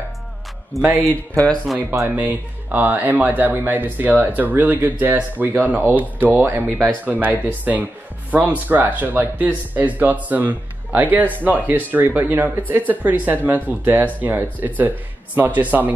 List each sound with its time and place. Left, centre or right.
0.7 s a man's voice: centre
1.3 s speech: centre
2.0 s speech: right